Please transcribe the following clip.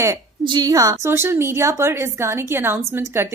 जी हाँ, social media पर इस गाने की अनाउंसमेंट करते।